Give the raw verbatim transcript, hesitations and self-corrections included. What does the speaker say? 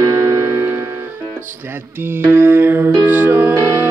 Is that the air is